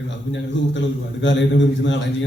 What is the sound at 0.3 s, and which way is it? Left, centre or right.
A man's voice, left.